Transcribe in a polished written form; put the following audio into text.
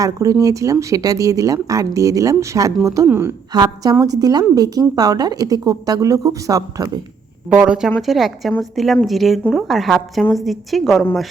বার করে নিয়েছিলাম সেটা দিয়ে দিলাম, আর দিয়ে দিলাম স্বাদ মতো নুন। হাফ চামচ দিলাম বেকিং পাউডার, এতে কোপ্তাগুলো খুব সফট হবে। বড় চামচের 1 চামচ দিলাম জিরের গুঁড়ো আর হাফ চামচ দিচ্ছি গরম মশলা।